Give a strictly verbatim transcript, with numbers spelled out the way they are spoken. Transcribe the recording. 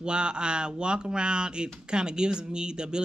while I walk around. It kinda gives me the ability.